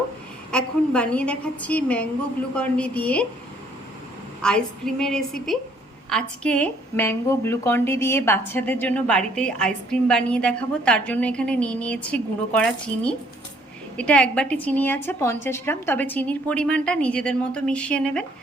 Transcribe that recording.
এখন বানিয়ে দেখাচ্ছি ম্যাঙ্গো গ্লুকন-ডি দিয়ে আইসক্রিমের রেসিপি। আজকে ম্যাঙ্গো গ্লুকন-ডি দিয়ে বাচ্চাদের জন্য বাড়িতেই আইসক্রিম বানিয়ে দেখাবো। তার জন্য এখানে নিয়ে নিয়েছি গুঁড়ো করা চিনি। এটা এক বাটি চিনি আছে 50 গ্রাম, তবে চিনির পরিমাণটা নিজেদের মতো মিশিয়ে নেবেন।